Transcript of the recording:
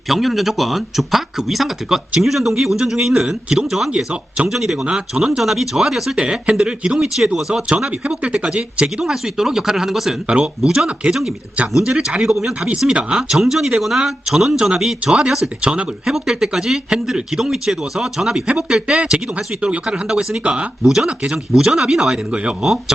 병렬운전 조건, 주파 그 위상 같을 것. 직류전동기 운전 중에 있는 기동 저항기에서 정전이 되거나 전원 전압이 저하되었을 때 핸들을 기동 위치에 두어서 전압이 회복될 때까지 재기동할 수 있도록 역할을 하는 것은 바로 무전압 계전기입니다. 자, 문제를 잘 읽어보면 답이 있습니다. 정전이 되거나 전원 전압이 저하되었을 때 전압을 회복될 때까지 핸들을 기동 위치에 두어서 전압이 회복될 때 재기동할 수 있도록 역할을 한다고 했으니까 무전압 계전기, 무전압이 나와야 되는 거예요.